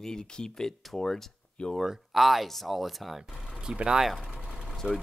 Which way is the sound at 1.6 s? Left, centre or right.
Left.